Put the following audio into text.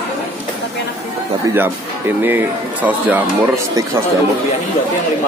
Tapi enak sih. Tapi ini saus jamur, steak saus jamur.